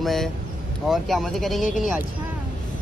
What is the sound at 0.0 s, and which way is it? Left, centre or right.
Speech, centre.